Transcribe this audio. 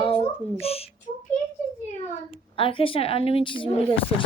Okumuş. Çok iyi çiziyorsun. Arkadaşlar, annemin çizimini göstereceğim.